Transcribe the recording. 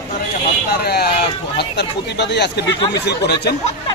হত্যার প্রতিবাদেই আজকে বিক্ষোভ মিছিল করেছেন।